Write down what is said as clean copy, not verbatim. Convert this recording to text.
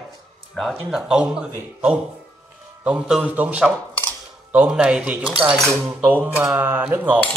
Đó chính là tôm quý vị, tôm. Tôm tươi, tôm sống. Tôm này thì chúng ta dùng tôm nước ngọt.